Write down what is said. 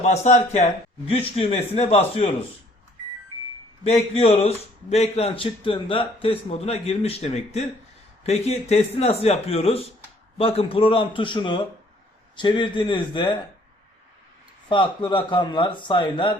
Basarken güç düğmesine basıyoruz. Bekliyoruz. Bu ekran çıktığında test moduna girmiş demektir. Peki testi nasıl yapıyoruz? Bakın, program tuşunu çevirdiğinizde farklı rakamlar, sayılar.